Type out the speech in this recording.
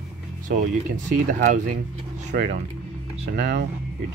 So you can see the housing straight on. So now you